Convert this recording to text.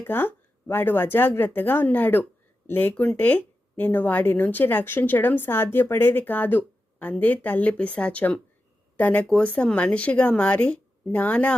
వాడు అజాగ్రత్తగా ఉన్నాడు. లేకుంటే నిన్ను వాడి నుంచి రక్షించడం సాధ్యపడేది కాదు అంది తల్లి పిశాచం. తన కోసం మనిషిగా మారి నానా.